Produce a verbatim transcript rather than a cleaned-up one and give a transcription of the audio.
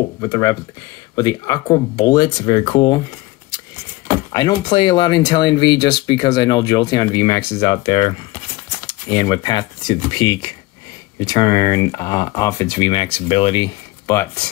With the rap, with the Aqua Bullets, very cool. I don't play a lot of Inteleon V just because I know Jolteon V MAX is out there. And with Path to the Peak, you turn uh, off its V MAX ability. But